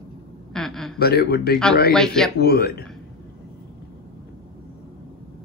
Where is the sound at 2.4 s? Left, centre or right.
Left.